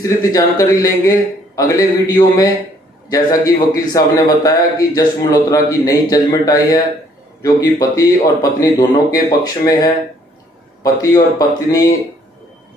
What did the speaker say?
विस्तृत जानकारी लेंगे अगले वीडियो में। जैसा कि वकील साहब ने बताया कि जस मल्होत्रा की नई जजमेंट आई है जो कि पति और पत्नी दोनों के पक्ष में है। पति और पत्नी।